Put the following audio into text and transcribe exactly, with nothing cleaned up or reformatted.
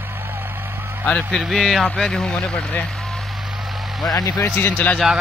और फिर भी यहाँ पे गेहूँ होने पड़ रहे हैं और अन्य फिर सीजन चला जाएगा।